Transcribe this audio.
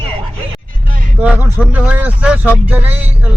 তো এখন সন্ধে হয়ে এসছে, সব জায়গায়।